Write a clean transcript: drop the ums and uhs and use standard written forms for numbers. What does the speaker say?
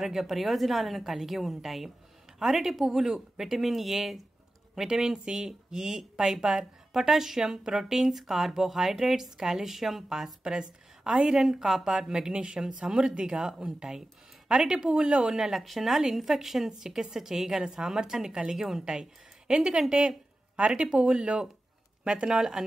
ఆరోగ్య ప్రయోజనాలను కలిగి ఉంటాయి. అరటి పువ్వులు vitamin A, vitamin C, E, fibre, potassium, proteins, carbohydrates, calcium, phosphorus, iron, copper, magnesium సమృద్ధిగా ఉంటాయి. అరటి పువ్వుల్లో ఉన్న లక్షణాలు ఇన్ఫెక్షన్ చికిత్స చేయగల సామర్థ్యాన్ని కలిగి ఉంటాయి. ఎందుకంటే అరటి పువ్వుల్లో మెథనాల్ అనే